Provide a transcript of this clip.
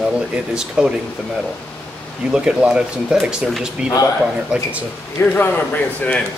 Metal, it is coating the metal. You look at a lot of synthetics, they're just beat it up on it like it's a... Here's where I'm going to bring us to an end.